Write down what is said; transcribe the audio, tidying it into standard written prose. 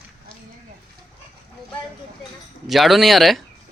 झाड़ू नहीं आ रहा है.